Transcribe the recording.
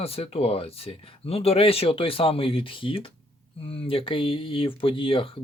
Ситуації. Ну, до речі, той самий відхід, який і в подіях.